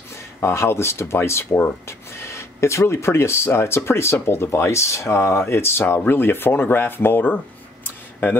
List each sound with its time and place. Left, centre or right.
0.1 s speech: left